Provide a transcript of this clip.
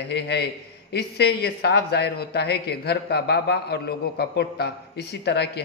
रहे हैं। इससे ये साफ जाहिर होता है कि घर का बाबा और लोगों का पोट्टा। इसी तरह की।